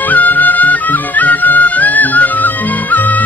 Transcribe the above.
(no speech)